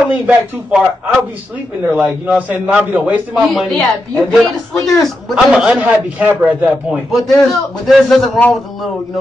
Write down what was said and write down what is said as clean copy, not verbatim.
Lean back too far, I'll be sleeping there, like, you know what I'm saying? And I'll be wasting my money. Yeah, you pay to sleep. I'm an unhappy camper at that point. But there's nothing wrong with the little, you know.